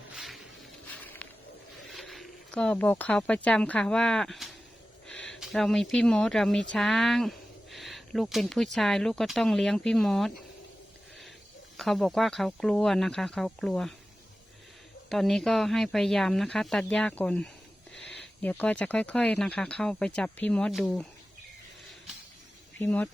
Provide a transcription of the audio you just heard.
ก็บอกเขาประจำค่ะว่า เรามีพี่มดเรามีช้าง ลูกเป็นผู้ชายลูกก็ต้องเลี้ยงพี่มด เขาบอกว่าเขากลัวนะคะ เขากลัว ตอนนี้ก็ให้พยายามนะคะ ตัดหญ้าก่อน เดี๋ยวก็จะค่อยๆนะคะ เข้าไปจับพี่มดดู พี่มด